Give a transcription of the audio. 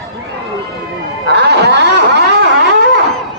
ఆహా.